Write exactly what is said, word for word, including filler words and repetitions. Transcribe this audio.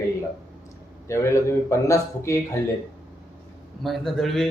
त्यावेळेला तुम्ही पन्नास खोके खाल्लेत. महेंद्र दळवी.